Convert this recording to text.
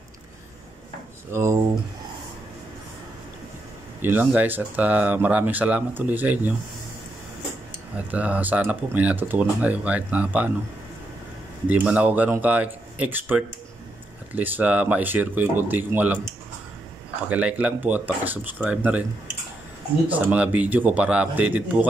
So, yun lang guys, at maraming salamat ulit sa inyo. At sana po may natutunan kayo kahit na paano. Hindi man ako ganun ka-expert, at least ma-share ko yung kunti kong alam. Paki-like lang po at paki-subscribe na rin sa mga video ko para updated po.